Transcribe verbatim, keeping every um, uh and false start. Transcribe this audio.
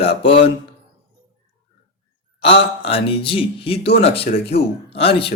आपण आ आणि जी ही दोन अक्षरं घेऊ आणि शब्द.